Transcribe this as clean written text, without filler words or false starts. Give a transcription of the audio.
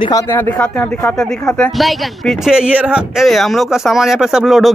दिखाते हैं, दिखाते हैं, दिखाते हैं, दिखाते हैं। बैगन। पीछे ये रहा, अरे हम लोग का सामान यहाँ पे सब लोड हो।